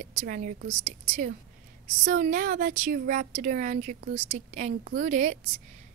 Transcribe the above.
Around your glue stick too. So now that you've wrapped it around your glue stick and glued it,